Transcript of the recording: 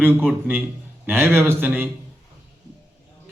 సుప్రీంకోర్టుని, న్యాయ వ్యవస్థని.